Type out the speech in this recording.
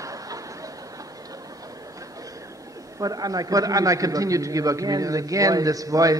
And I continued to give out communion, and again this voice.